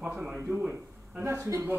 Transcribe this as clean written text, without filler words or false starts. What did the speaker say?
What am I doing? And that's when you go.